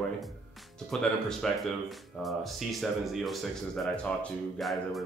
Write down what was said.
To put that in perspective, C7 Z06s that I talked to, guys that were